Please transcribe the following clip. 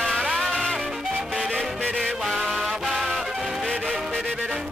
Bidi, bidi, wa, wa. Bidi, bidi, bidi.